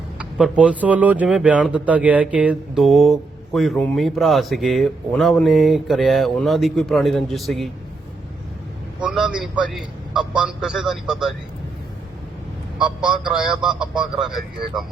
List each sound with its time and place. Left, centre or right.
0.2 s speech: centre
9.0 s speech: centre
13.0 s speech: centre